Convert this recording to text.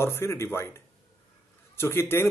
और फिर डिवाइड। चूंकि 10।